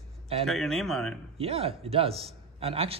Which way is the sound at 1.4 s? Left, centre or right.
Centre.